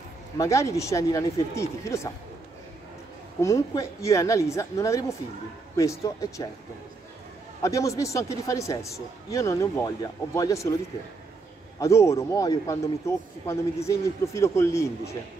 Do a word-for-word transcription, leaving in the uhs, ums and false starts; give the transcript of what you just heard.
Magari discendi da Nefertiti, chi lo sa. Comunque io e Annalisa non avremo figli, questo è certo. Abbiamo smesso anche di fare sesso, io non ne ho voglia, ho voglia solo di te. Adoro, muoio quando mi tocchi, quando mi disegni il profilo con l'indice.